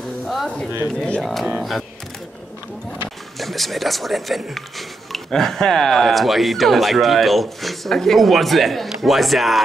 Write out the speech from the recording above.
Okay. Ja. Dann müssen wir das wohl entwenden. That's why he don't like people. Okay. Who was that? Was that?